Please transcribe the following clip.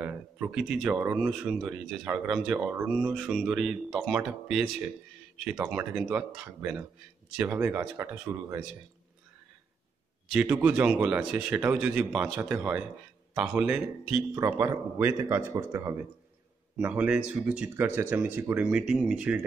প্রকৃতি যে অরণ্য সুন্দরী, যে ঝাড়গ্রাম যে অরণ্য সুন্দরী তকমাটা পেয়েছে, সেই তকমাটা কিন্তু আর থাকবে না যেভাবে গাছ কাটা শুরু হয়েছে। যেটুকু জঙ্গল আছে সেটাও যদি বাঁচাতে হয় তাহলে ঠিক প্রপার ওয়েতে কাজ করতে হবে, না হলে শুধু চিৎকার চেঁচামেচি করে মিটিং মিছিল।